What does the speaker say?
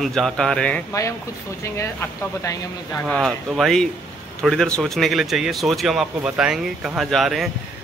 हम जा कहाँ रहे हैं। भाई हम खुद सोचेंगे, अब तो बताएंगे हम लोग जा। हाँ तो भाई थोड़ी देर सोचने के लिए चाहिए, सोच के हम आपको बताएंगे कहाँ जा रहे हैं।